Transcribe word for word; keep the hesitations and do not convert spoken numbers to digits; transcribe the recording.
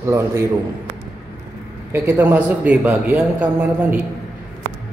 Laundry room. Oke, kita masuk di bagian kamar mandi.